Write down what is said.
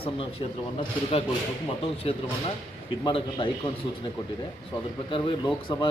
ಹಾಸನ ಕ್ಷೇತ್ರವನ್ನು ಚುರುಕಾಗಿ ಬಳಸಬೇಕು, ಮತ್ತೊಂದು ಕ್ಷೇತ್ರವನ್ನು ಇದು ಮಾಡೋಕ್ಕಂತ ಹೈಕಮಾಂಡ್ ಸೂಚನೆ ಕೊಟ್ಟಿದೆ. ಸೊ ಅದ್ರ ಪ್ರಕಾರವೇ ಲೋಕಸಭಾ.